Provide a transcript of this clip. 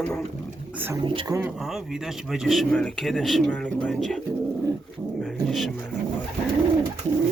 Samiczką, a widać będzie szymelek, jeden szymelek będzie. Będzie szymelek ładny.